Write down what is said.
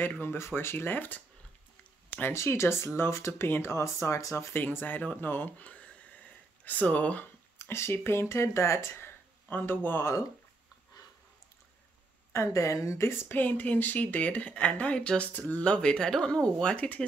Bedroom before she left, and she just loved to paint all sorts of things. I don't know. So she painted that on the wall. And then this painting she did, and I just love it. I don't know what it is.